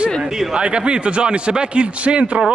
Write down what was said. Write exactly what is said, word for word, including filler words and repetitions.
Hai capito, Johnny? Se becchi il centro.